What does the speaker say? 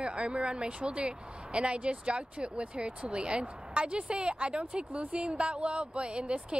Her arm around my shoulder, and I just jogged with her to the end. I just say I don't take losing that well, but in this case,